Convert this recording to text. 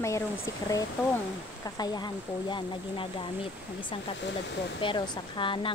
Mayroong sikretong kakayahan po yan na ginagamit ng isang katulad ko. Pero sa kanang